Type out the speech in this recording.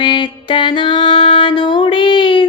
ಮೆತ್ತನ ನುಡಿ.